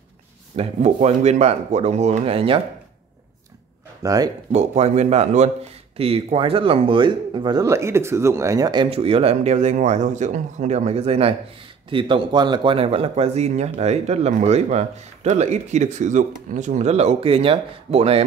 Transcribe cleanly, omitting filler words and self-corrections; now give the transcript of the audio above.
Đây, bộ quay nguyên bản của đồng hồ này nhá. Đấy, bộ quay nguyên bản luôn. Thì quay rất là mới và rất là ít được sử dụng này nhá. Em chủ yếu là em đeo dây ngoài thôi chứ cũng không đeo mấy cái dây này. Thì tổng quan là quay này vẫn là quay zin nhá. Đấy, rất là mới và rất là ít khi được sử dụng. Nói chung là rất là ok nhá. Bộ này em.